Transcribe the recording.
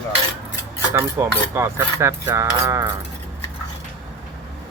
ตำถั่วหมูกรอบแซ่บๆจ้า